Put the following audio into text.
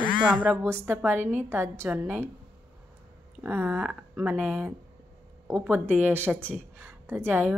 কিন্তু আমরা বুঝতে পারিনি, তার জন্যেই মানে উপর দিয়ে এসেছি। তো যাই।